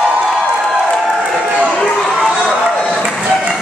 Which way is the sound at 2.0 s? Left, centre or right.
Centre.